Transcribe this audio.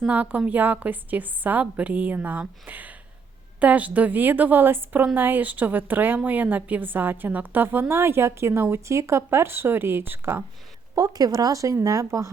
Знаком якості Сабріна. Теж довідувалась про неї, що витримує напівзатінок. Та вона, як і Наутіка, першорічка. Поки вражень небагато.